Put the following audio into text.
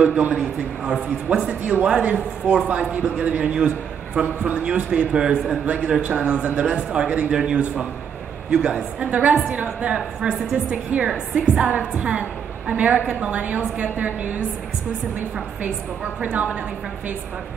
Dominating our feeds. What's the deal? Why are there 4 or 5 people getting their news from the newspapers and regular channels, and the rest are getting their news from you guys? And the rest, you know, for a statistic here, 6 out of 10 American millennials get their news exclusively from Facebook or predominantly from Facebook.